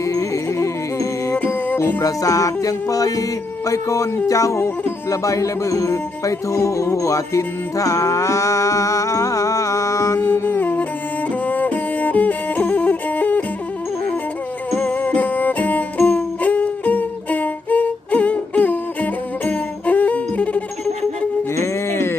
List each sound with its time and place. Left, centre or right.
0.0 s music: left
3.7 s speech: left
5.0 s music: left
10.3 s music: left
14.8 s music: left
21.5 s music: left